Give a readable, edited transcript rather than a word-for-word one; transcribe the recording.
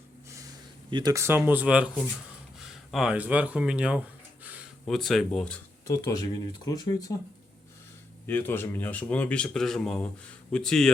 І так само зверху. А, і зверху міняв оцей болт. То теж він відкручується. Я теж міняв, щоб воно більше прижимало. Оці я.